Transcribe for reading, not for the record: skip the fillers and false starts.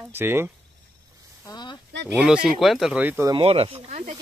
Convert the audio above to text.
Sí. 1.50 el rollito de moras.